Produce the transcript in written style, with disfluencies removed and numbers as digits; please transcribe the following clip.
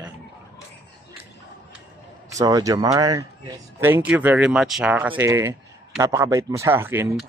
So, Jomar, Yes. thank you very much ha, kasi napakabait mo sa akin.